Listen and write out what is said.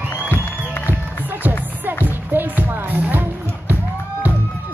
Such a sexy bass line, right?